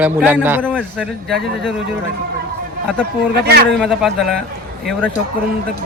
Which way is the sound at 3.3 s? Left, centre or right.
Right.